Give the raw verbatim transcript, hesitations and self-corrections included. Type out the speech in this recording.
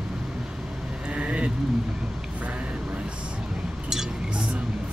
Hey, fried rice. Give me some.